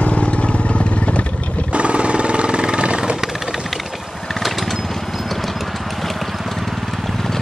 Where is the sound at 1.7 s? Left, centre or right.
Right.